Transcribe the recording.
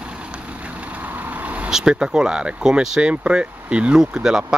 Spettacolare, come sempre, il look della